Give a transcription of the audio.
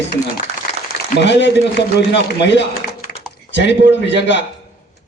ఇస్తున్నాను. మహిళా దినోత్సవం రోజున ఒక మహిళ చనిపోవడం నిజంగా.